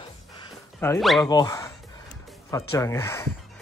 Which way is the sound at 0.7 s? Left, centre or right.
Centre.